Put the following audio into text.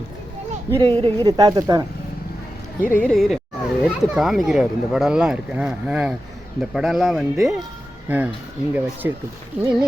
இரு இரு இரு, தாத்தா தரேன். இரு இரு இரு. அதை எடுத்து காமிக்கிறார். இந்த படம்லாம் இருக்கு. இந்த படம்லாம் வந்து இங்கே வச்சிருக்குது. நீ.